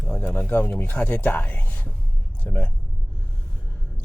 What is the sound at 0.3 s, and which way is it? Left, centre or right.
Speech, left.